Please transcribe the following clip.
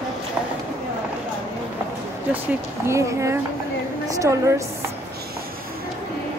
जैसे ये है स्टॉलर्स।